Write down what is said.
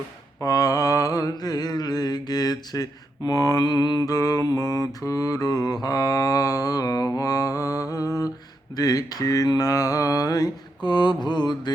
পারে লেগেছে মন্দ মধুর হাওয়া, দেখি নাই কভু।